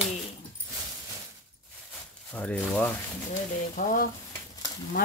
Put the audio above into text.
अरे वाह, ये देखो।